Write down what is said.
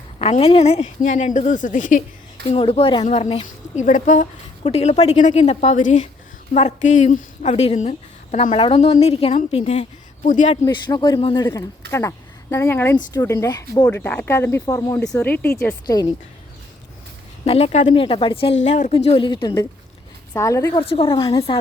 അങ്ങനെയാണ് ഞാൻ 2 ദിവസത്തേക്ക് ഇങ്ങോട്ട് പോരാന്ന് പറഞ്ഞേ. ഇവിടെ ഇപ്പോൾ കുട്ടികൾ പഠിക്കണൊക്കെ ഉണ്ട്. അപ്പോൾ അവർ വർക്ക് ചെയ്യും അവിടെ ഇരുന്ന്. അപ്പോൾ നമ്മളവിടെ ഒന്ന് വന്നിരിക്കണം. പിന്നെ പുതിയ അഡ്മിഷനൊക്കെ വരുമ്പോൾ ഒന്ന് എടുക്കണം. കണ്ട, അതാണ് ഞങ്ങളുടെ ഇൻസ്റ്റിറ്റ്യൂട്ടിന്റെ ബോർഡ് ഇട്ട, Academy for Montessori Teachers Training. നല്ല അക്കാദമി കേട്ടോ. പഠിച്ച എല്ലാവർക്കും ജോലി കിട്ടുന്നുണ്ട്. സാലറി കുറച്ച് കുറവാണ്.